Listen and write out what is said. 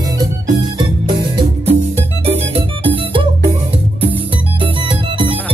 (no speech)